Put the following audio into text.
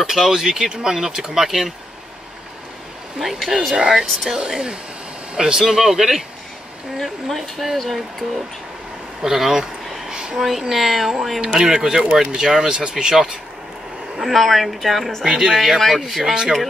Your clothes, if you keep them long enough to come back in. My clothes are still in. Are they still in vogue, are they? No, my clothes are good. I don't know. Right now, I'm Anyone that goes out wearing pajamas has to be shot. I'm not wearing pajamas. We did at the airport a few weeks ago.